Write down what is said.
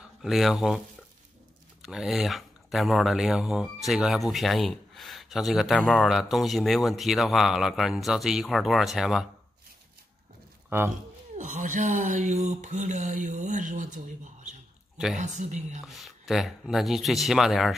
黎元洪，哎呀，戴帽的黎元洪，这个还不便宜。像这个戴帽的东西没问题的话，老哥，你知道这一块多少钱吗？啊？好像有破了有20万左右吧，好像。对。视频。对，那你最起码得20。